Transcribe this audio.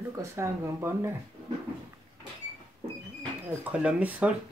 Luka sanga mbone. Kola misol.